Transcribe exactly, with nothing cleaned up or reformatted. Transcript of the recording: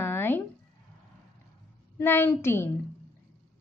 Nine, nineteen.